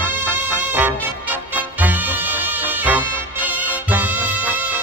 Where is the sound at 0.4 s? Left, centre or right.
Centre.